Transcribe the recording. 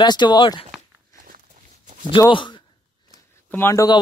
Best award जो commando का।